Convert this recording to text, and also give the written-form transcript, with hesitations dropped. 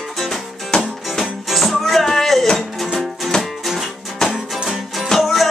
It's alright.